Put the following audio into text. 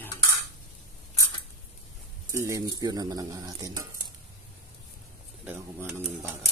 Limpyo naman ang natin. Dagdagan ko muna ng baga.